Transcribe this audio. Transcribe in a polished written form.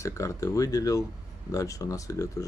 Все карты выделил. Дальше у нас идет уже.